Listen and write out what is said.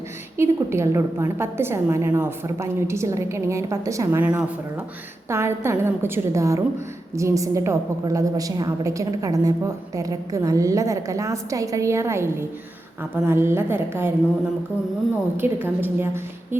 ഇത് കുട്ടികളുടെ ഉടുപ്പാണ്. 10% ഓഫർ. ഇപ്പം 500 ചില്ലറയൊക്കെ ആണെങ്കിൽ അതിന് 10% ഓഫറുള്ളൂ. താഴത്താണ് നമുക്ക് ചുരിദാറും ജീൻസിന്റെ ടോപ്പൊക്കെ ഉള്ളത്. പക്ഷേ അവിടേക്ക് അങ്ങോട്ട് കടന്നപ്പോൾ തിരക്ക്, നല്ല തിരക്കാണ്. ലാസ്റ്റായി കഴിയാറായില്ലേ, അപ്പോൾ നല്ല തിരക്കായിരുന്നു. നമുക്കൊന്നും നോക്കിയെടുക്കാൻ പറ്റില്ല. ഈ